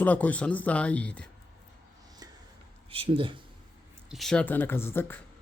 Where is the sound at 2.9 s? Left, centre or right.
Right.